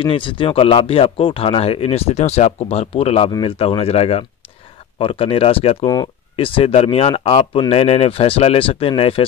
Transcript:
इन स्थितियों का लाभ भी आपको उठाना है। इन स्थितियों से आपको भरपूर लाभ मिलता हुआ नजर आएगा। और कन्या राशि के जातकों, इससे दरमियान आप नए नए फैसला ले सकते हैं, नए।